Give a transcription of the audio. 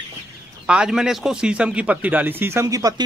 आज मैंने इसको शीशम की पत्ती डाली। शीशम की पत्ती।